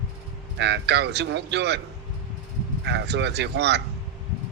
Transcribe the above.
96 โยชน์ ส่วนสิฮอด